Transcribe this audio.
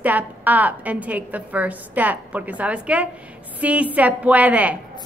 Step up and take the first step. Porque ¿sabes qué? Sí se puede.